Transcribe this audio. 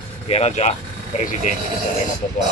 Che era già presidente di Sanremo Popolare.